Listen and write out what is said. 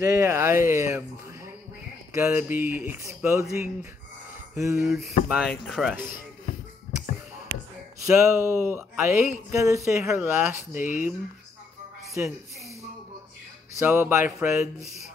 Today I am gonna be exposing who's my crush. So I ain't gonna say her last name since some of my friends